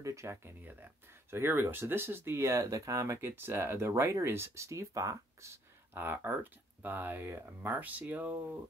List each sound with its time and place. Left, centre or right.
0.0 s speech: right
0.6 s speech: right
5.9 s speech: right